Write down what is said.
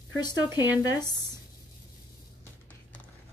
Crystal Canvas.